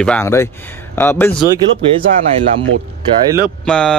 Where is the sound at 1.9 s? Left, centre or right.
Centre.